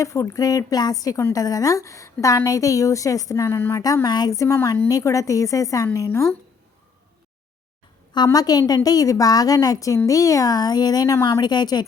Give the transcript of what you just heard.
Food grade plastic ఉంటుంది కదా, దాన్ని అయితే యూజ్ చేస్తున్నాను అనమాట. మ్యాక్సిమం అన్నీ కూడా తీసేసాను నేను. అమ్మకి ఏంటంటే ఇది బాగా నచ్చింది. ఏదైనా మామిడికాయ చట్నీ.